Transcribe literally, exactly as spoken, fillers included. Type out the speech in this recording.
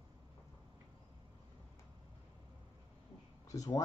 Because why?